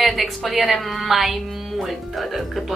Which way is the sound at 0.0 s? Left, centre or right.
Centre.